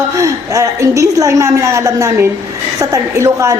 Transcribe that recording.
English lang namin ang alam namin. Sa Ilocano.